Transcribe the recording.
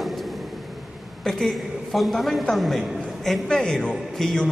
Perché fondamentalmente è vero che io